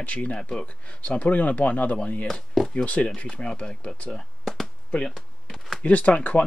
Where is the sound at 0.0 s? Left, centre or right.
Left.